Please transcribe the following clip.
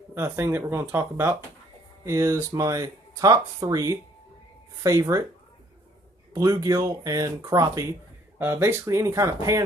Thing that we're going to talk about is my top three favorite bluegill and crappie, basically any kind of pan.